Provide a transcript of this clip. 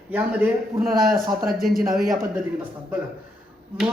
यामध्ये पूर्ण सात राज्यांची नावे या पद्धतीने बसतात बघा.